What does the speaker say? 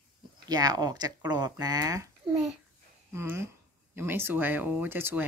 อย่าออกจากกรอบนะ แม่ ยังไม่สวย โอ้ จะสวย